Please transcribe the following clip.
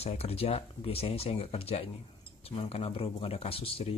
Saya kerja, biasanya saya nggak kerja ini. Cuman karena berhubung ada kasus, jadi.